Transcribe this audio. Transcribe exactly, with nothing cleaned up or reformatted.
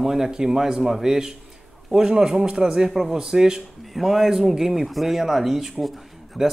Aqui mais uma vez. Hoje nós vamos trazer para vocês mais um gameplay analítico.